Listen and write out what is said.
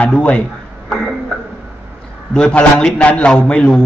ด้วย โดยพลังฤทธิ์นั้นเราไม่รู้